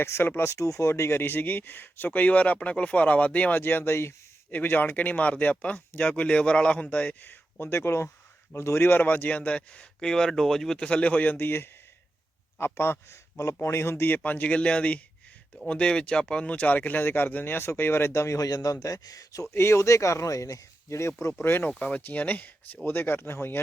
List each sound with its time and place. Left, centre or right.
0.0 s a man's voice: left
0.5 s speech: left
4.5 s speech: left
7.6 s a man's voice: left
14.3 s speech: left
18.3 s speech: left
19.5 s speech: left
21.4 s speech: left
21.7 s speech: centre
22.0 s speech: left